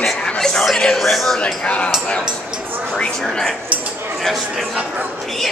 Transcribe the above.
The Amazonian River, they got a little creature that just lives up there peeing.